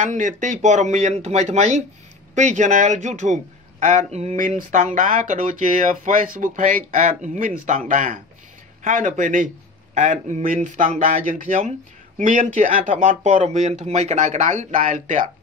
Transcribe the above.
នាទីព័ត៌មានថ្មីថ្មីពី Channel YouTube Admin Standard ក៏ដូចជា Facebook Page Admin Standard។ ហើយនៅពេលនេះ Admin Standard យើងខ្ញុំមានជាអត្ថបទព័ត៌មានថ្មីក្តៅក្តៅដែលតាក់